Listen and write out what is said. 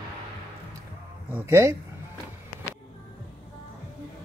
Okay.